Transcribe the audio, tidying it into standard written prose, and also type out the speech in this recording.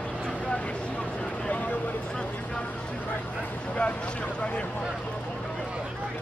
Two guys with shields here. Yeah, you know what it's two guys with shields. Two guys with shields right here.